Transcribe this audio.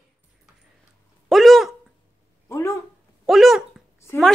Oğlum. Oğlum. Oğlum.